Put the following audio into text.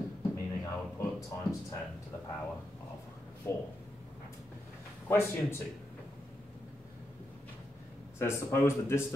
Meaning I would put times 10 to the power of 4. Question 2 says, suppose the distance